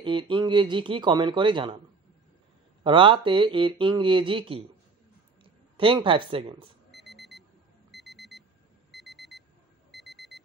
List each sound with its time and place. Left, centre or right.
0.0 s speech: centre
2.8 s speech: right
6.9 s alarm clock: centre